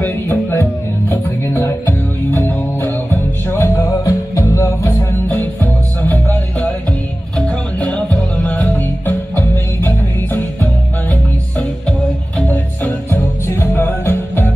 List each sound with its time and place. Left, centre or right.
0.0 s music: left
4.0 s music: left
5.4 s music: left
7.3 s music: centre
8.5 s music: centre
9.0 s music: left
10.6 s music: centre